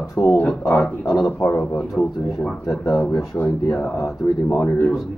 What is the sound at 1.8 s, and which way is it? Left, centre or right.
Speech, centre.